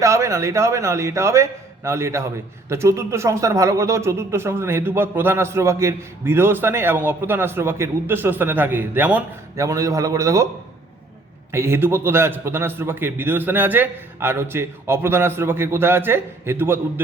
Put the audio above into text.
হবে, নাহলে এটা হবে, নাহলে এটা হবে, নাহলে এটা হবে। তো চতুর্থ সংস্থান ভালো করে দেখো, চতুর্থ সংস্থান হেতুপদ প্রধান আশ্রয়বাক্যের বিধেয় স্থানে এবং অপ্রধান আশ্রয়বাক্যের উদ্দেশ্য স্থানে থাকে। যেমন যেমন এই যে ভালো করে দেখো, এই হেতুপদ কোথায় আছে? প্রধান আশ্রয়বাক্যের বিধেয় স্থানে আছে, আর হচ্ছে অপ্রধান আশ্রয়বাক্যের কোথায় আছে? হেতুপদ উদ্দেশ্য।